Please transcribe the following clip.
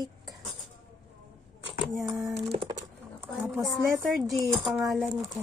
Yan. Tapos letter G, pangalan ko.